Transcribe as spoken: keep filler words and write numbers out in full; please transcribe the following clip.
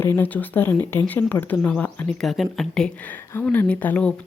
ఎవరైనా చూస్తారని టెన్షన్ పడుతున్నావా అని గగన్ అంటే అవునని తల ఊపుతాడు.